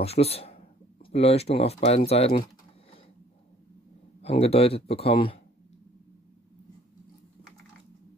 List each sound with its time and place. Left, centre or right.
0.0 s speech: left
4.2 s speech: left